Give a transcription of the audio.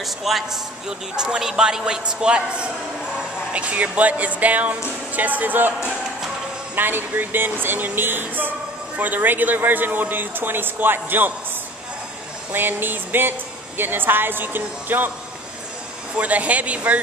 Squats, you'll do 20 body weight squats. Make sure your butt is down, chest is up, 90-degree bends in your knees. For the regular version, we'll do 20 squat jumps. Land knees bent, getting as high as you can jump. For the heavy version,